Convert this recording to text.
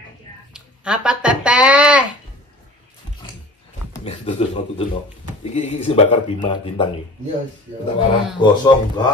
Apa, Teteh? Tutup, tutup. Iki si bakar Bima Bintang iki. Iya, siap. Kita parah gosong enggak.